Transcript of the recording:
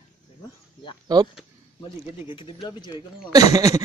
Diba? Yeah. Op. Maligid-ligid. Kita bila video kamo.